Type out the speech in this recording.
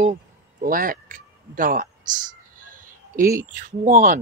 Black dots. Each one.